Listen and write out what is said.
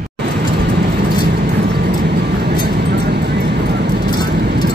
(no speech)